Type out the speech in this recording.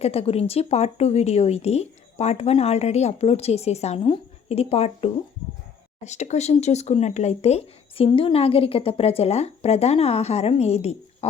గురించి part 2 video ఇది. Part 1 already upload చేసేసాను, ఇది part 2. First question చూసుకున్నట్లయితే, సింధు నాగరికత ప్రజల ప్రధాన ఆహారం ఏది?